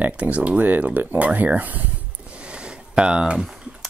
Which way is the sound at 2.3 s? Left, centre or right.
Right.